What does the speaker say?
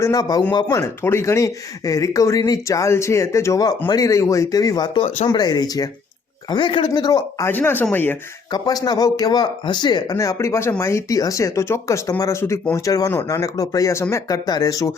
ના ભાવમાં પણ થોડી ઘણી રિકવરીની ચાલ છે તે જોવા મળી રહી હોય તેવી વાતો સંભળાઈ રહી છે. હવે ખેડૂત મિત્રો, આજના સમયે કપાસના ભાવ કેવા હશે અને આપણી પાસે માહિતી હશે તો ચોક્કસ તમારા સુધી પહોંચાડવાનો નાનકડો પ્રયાસ અમે કરતા રહેશું.